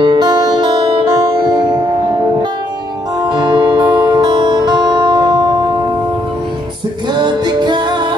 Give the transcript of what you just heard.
Seketika.